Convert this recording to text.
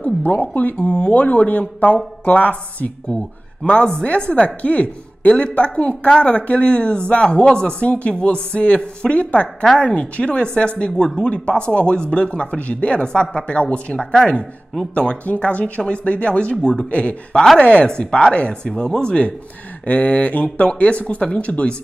Brócolis molho oriental clássico. Mas esse daqui, ele tá com cara daqueles arroz assim que você frita a carne, tira o excesso de gordura e passa o arroz branco na frigideira, sabe? Pra pegar o gostinho da carne. Então, aqui em casa a gente chama isso daí de arroz de gordo. Parece, vamos ver. Então, esse custa 22.